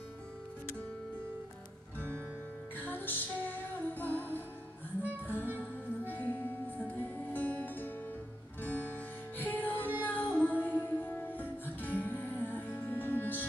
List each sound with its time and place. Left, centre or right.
2.0 s music: right
2.8 s music: left